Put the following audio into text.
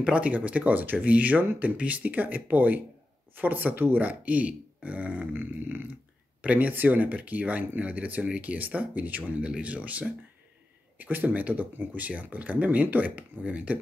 In pratica queste cose, cioè vision, tempistica e poi forzatura e premiazione per chi va nella direzione richiesta, quindi ci vogliono delle risorse. E questo è il metodo con cui si attua il cambiamento e ovviamente.